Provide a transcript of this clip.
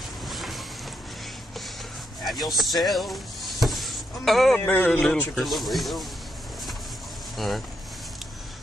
Have yourselves a merry little trip to Laredo. All right.